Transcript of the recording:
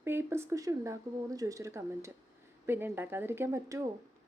Paper squishy ഉണ്ടാക്കുമോ എന്ന് ചോദിച്ചൊരു comment. പിന്നെ ഉണ്ടാക്കാതിരിക്കാൻ പറ്റുമോ?